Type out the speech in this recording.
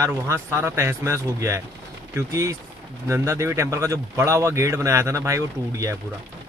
यार वहाँ सारा तहस नहस हो गया है, क्योंकि नंदा देवी टेम्पल का जो बड़ा हुआ गेट बनाया था ना भाई, वो टूट गया है पूरा।